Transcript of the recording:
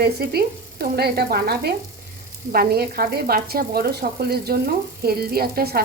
Recipe. তোমরা এটা বানাবে, বানিয়ে খাবে, বাচ্চা বড় সকলের জন্য হেলদি একটা।